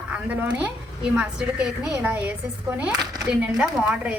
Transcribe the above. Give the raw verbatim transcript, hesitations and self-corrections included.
అందులోనే ఈ మస్టర్డ్ కేక్ని ఇలా వేసేసుకొని దీని నిండా వాటర్.